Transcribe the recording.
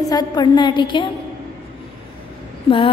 साथ पढ़ना है, ठीक है। बाय।